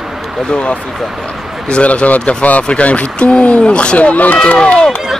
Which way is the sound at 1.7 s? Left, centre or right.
Left.